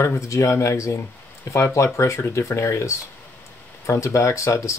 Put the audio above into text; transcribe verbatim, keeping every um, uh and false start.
Starting with the G I magazine, if I apply pressure to different areas, front to back, side to side,